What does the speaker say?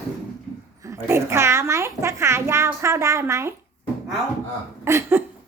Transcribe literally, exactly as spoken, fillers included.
ติดขาไหม ถ้าขายาวเข้าได้ไหม เอา อ่ะ